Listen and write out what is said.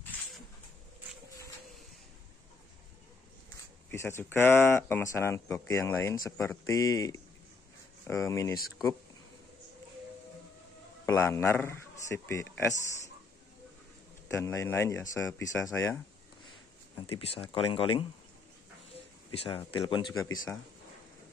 Bisa juga pemesanan box yang lain seperti mini scoop, planar, CBS, dan lain-lain ya, sebisa saya. Nanti bisa calling-calling, bisa telepon juga bisa.